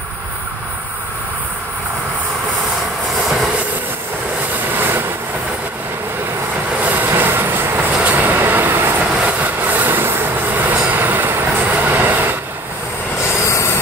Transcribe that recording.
(no speech)